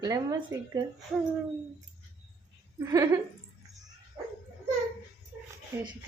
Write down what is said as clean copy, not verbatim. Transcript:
లేమ్మా సిగ్గు.